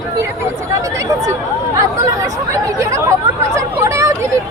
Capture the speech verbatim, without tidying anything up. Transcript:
ফিরে পেয়েছেন। আমি দেখেছি আন্দোলনের সময় মিডিয়ারা খবর প্রচার করেও দিলীপ।